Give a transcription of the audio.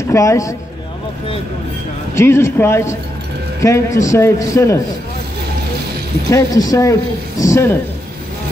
Christ, Jesus Christ came to save sinners. He came to save sinners.